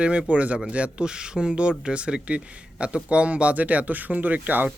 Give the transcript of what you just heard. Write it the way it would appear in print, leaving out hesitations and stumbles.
প্রেমে পড়ে যাবেন যে এত সুন্দর ড্রেসের একটি, এত কম বাজেটে এত সুন্দর একটি।